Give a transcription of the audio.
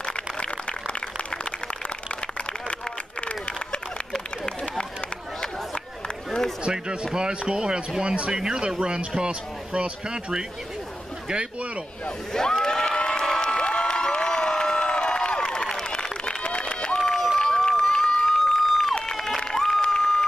St. Joseph High School has one senior that runs cross country, Gabe Little.